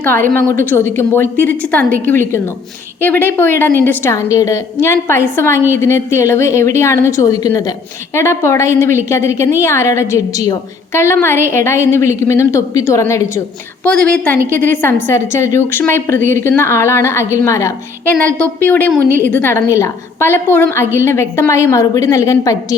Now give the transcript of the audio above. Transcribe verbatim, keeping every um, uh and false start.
കാര്യം അങ്ങോട്ട് ചോദിക്കുമ്പോൾ തിരിച്ച് തന്തയ്ക്ക് വിളിക്കുന്നു. എവിടെ പോയെടാ നിന്റെ സ്റ്റാൻഡേർഡ്? ഞാൻ പൈസ വാങ്ങിയതിന് തെളിവ് എവിടെയാണെന്ന് ചോദിക്കുന്നത്. എടാ പോടാ എന്ന് വിളിക്കാതിരിക്കാൻ നീ ആരാടാ, ജഡ്ജിയോ? കള്ളന്മാരെ എടാ എന്ന് വിളിക്കുമെന്നും തൊപ്പി തുറന്നടിച്ചു. പൊതുവെ തനിക്കെതിരെ സംസാരിച്ചാൽ രൂക്ഷമായി പ്രതികരിക്കുന്ന ആളാണ് അഖിൽ മാരാർ. എന്നാൽ തൊപ്പിയുടെ മുന്നിൽ ഇത് നടന്നില്ല. പലപ്പോഴും അഖിലിന് വ്യക്തമായി മറുപടി നൽകാൻ പറ്റി.